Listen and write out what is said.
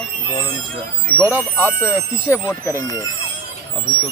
गौरव मिश्रा। गौरव, आप किसे वोट करेंगे? अभी तो।